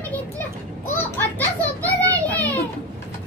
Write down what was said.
घेतलं. ओ, आता सोपं झालंय.